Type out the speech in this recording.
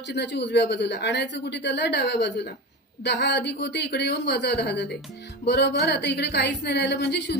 चिन्हाच्या उजव्या बाजूला आणायचं कुठे त्याला? डाव्या बाजूला. 10 अधिक होते, इकडे येऊन वजा 10 झाले, बरोबर. आता इकडे काहीच नाही राहिलं म्हणजे 0.